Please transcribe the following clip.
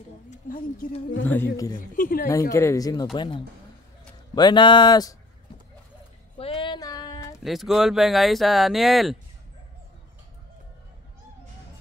Nadie quiere abrir. Nadie quiere abrir. Nadie quiere decirnos buenas. Buenas. Buenas. Disculpen, ahí está Daniel.